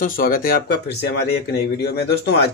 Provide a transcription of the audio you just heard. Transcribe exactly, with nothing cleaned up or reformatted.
दोस्तों स्वागत है आपका फिर से हमारी एक नई वीडियो में। दोस्तों आज।